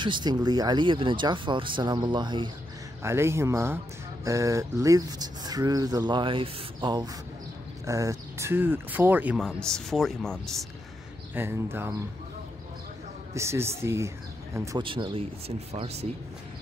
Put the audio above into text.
Interestingly, Ali ibn Ja'far salamullahi alayhima lived through the life of four imams. And this is the, unfortunately it's in Farsi.